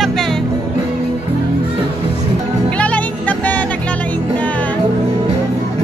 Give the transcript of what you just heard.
Be. Naglalaing da, be. Naglalaing da.